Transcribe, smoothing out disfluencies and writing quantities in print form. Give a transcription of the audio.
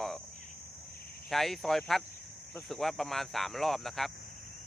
ใช้ซอยพลัดรู้สึกว่าประมาณ 3 รอบนะครับ